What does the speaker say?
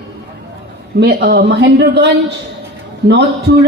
Mahendraganj, North Tura,